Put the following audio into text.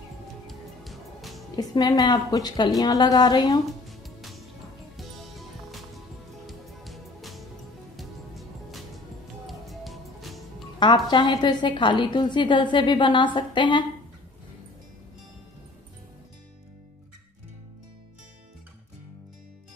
इसमें मैं अब कुछ कलियां लगा रही हूँ। आप चाहें तो इसे खाली तुलसी दल से भी बना सकते हैं।